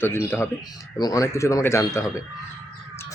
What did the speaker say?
দিতে হবে এবং অনেক কিছু তোমাকে জানতে হবে।